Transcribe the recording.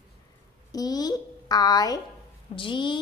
E I G.